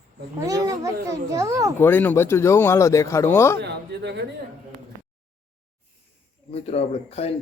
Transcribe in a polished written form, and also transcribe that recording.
ઘોડીનું બચ્ચું જોવું. ઘોડીનું બચ્ચું જોવું, હાલો દેખાડું હો. મિત્રો, આપણે ખાઈને.